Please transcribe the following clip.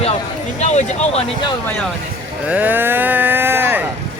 နေမြောက်ဝေအောက်ကနေမြောက်ဝေမရပါနဲ့။ အေး။